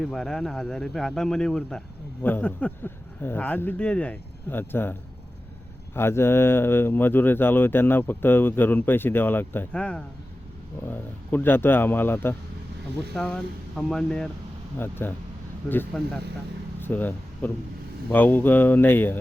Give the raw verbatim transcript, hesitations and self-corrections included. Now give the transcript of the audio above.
भरा आणि हजार रुपये हातामध्ये उरता. बरं. आज बी तेच आहे. अच्छा, आज अ, मजुरी चालू आहे, त्यांना फक्त घरून पैसे द्यावं लागत आहे. हा. कुठं जातो आहे हा माल आता? भुसावळ, अमळनेर. अच्छा. सुरत पण टाकता. सुरत, पण भाऊ अ, नाही आहे.